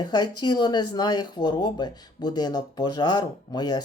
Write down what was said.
Нехай тіло не знає хвороби, будинок пожару, моя.